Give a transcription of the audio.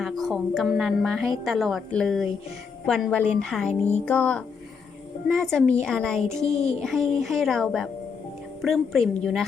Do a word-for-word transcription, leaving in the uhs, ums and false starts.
ของกำนันมาให้ตลอดเลย วันวาเลนไทน์นี้ก็ น่าจะมีอะไรที่ให้ให้เราแบบ ปลื้มปริ่มอยู่นะ